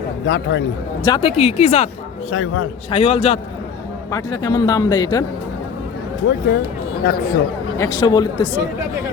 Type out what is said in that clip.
জাত হয়নি। জাতে কি কি জাত? সাইওয়াল। শাহিওয়াল জাত। পাটিটা কেমন দাম দেয় এটার? বলছে 100। 100 বলতেছে।